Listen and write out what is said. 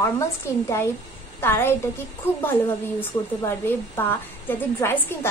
Normal skin type তারা এটাকে খুব ভালোভাবে ইউজ করতে পারবে, বা যাদের ড্রাই স্কিন।